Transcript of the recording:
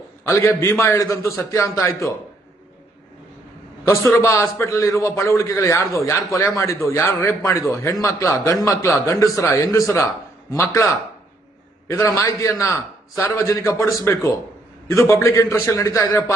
ಅಲ್ಲಿಗೆ ಭೀಮಾ ಹೇಳಿದಂತೂ ಸತ್ಯ ಅಂತ ಆಯ್ತು. ಕಸ್ತೂರ್ಬಾ ಹಾಸ್ಪಿಟಲ್ ಇರುವ ಪಳವಳಿಕೆಗಳು ಯಾರ್ದು? ಯಾರು ಕೊಲೆ ಮಾಡಿದ್ದು? ಯಾರು ರೇಪ್ ಮಾಡಿದ್ದು? ಹೆಣ್ಮಕ್ಳ, ಗಂಡ್ಮಕ್ಳ, ಗಂಡಸರ, ಹೆಂಗಸರ, ಮಕ್ಕಳ? ಇದರ ಮಾಹಿತಿಯನ್ನ ಸಾರ್ವಜನಿಕ ಪಡಿಸಬೇಕು. ಇದು ಪಬ್ಲಿಕ್ ಇಂಟ್ರೆಸ್ಟ್ ನಡೀತಾ ಇದ್ರೆ.